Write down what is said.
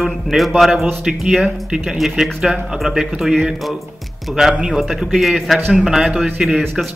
नेव बार है वो स्टिकी है, ठीक है, ये फिक्स्ड है। अगर आप देखो तो ये गायब नहीं होता क्योंकि ये सेक्शन बनाए तो इसीलिए इसका।